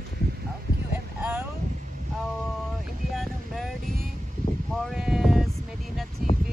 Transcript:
QML, Indiano Merdy, Morris Medina TV.